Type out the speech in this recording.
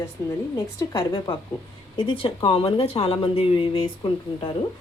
చేస్తుందని. నెక్స్ట్ కరివేపాకు, ఇది కామన్గా చాలామంది వేసుకుంటుంటారు.